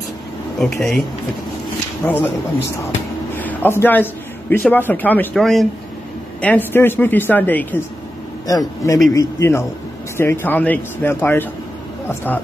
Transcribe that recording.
Okay. Bro, let me stop. Also, guys, we should watch some Comicstorian and Scary Spooky Sunday, because maybe, we, you know, scary comics, vampires. I'll stop.